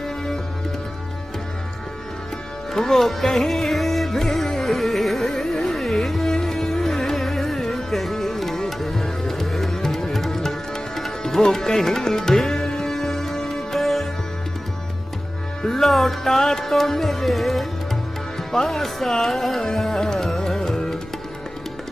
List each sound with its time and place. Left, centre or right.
2.7 s music: centre
15.6 s music: centre